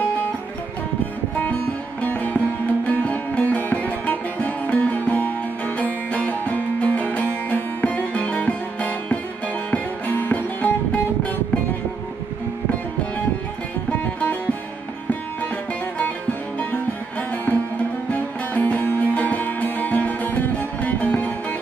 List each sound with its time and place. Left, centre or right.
2.0 s music: left
13.8 s music: left
17.5 s music: left